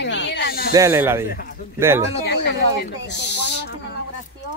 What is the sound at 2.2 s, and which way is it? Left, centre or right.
Speech, left.